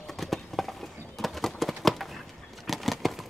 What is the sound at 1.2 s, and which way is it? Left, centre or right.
Horse, centre.